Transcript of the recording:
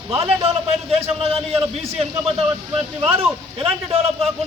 వాళ్ళే డెవలప్ అయిన దేశంలో. కానీ ఇలా బీసీ వెనుకబడ్డటువంటి వారు ఎలాంటి డెవలప్ కాకుండా.